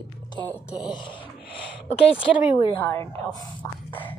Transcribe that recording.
Okay. Okay, it's gonna be really hard. Oh, fuck.